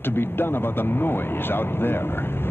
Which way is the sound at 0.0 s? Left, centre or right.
Left.